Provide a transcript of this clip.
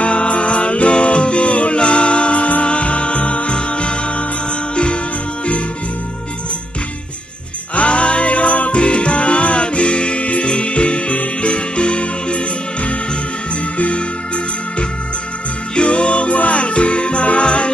Ayo.